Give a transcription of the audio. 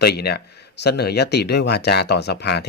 ตรีเนี่ยเสนอยติด้วยวาจาต่อสภาเท